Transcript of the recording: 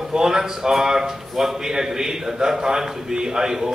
Components are what we agreed at that time to be IO.